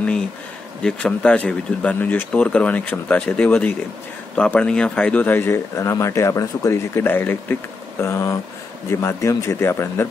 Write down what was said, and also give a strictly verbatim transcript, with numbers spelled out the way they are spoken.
જે ક્ષમતા છે, વિદ્યુત ભારનું જે સ્ટોર કરવાની ક્ષમતા છે તે વધી ગઈ. તો આપણને અહીંયા ફાયદો થાય છે. એના માટે આપણે શું કરીએ છીએ કે ડાયલેક્ટ્રિક જે માધ્યમ છે તે આપણે અંદર.